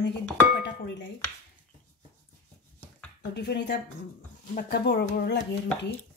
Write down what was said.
আমি কিন্তু কয়টা করিলাই। তো টিফিন এটা বাক্কা বড় বড় লাগে রুটি।